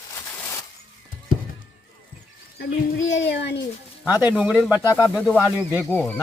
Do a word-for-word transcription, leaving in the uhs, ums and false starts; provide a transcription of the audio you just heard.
આ ડુંગળી લેવાની. હા, તે ડુંગળી ને બટાકા બધું વાલ્યું ભેગું.